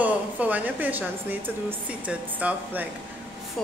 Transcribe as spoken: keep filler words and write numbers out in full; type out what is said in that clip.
For when your patients need to do seated stuff like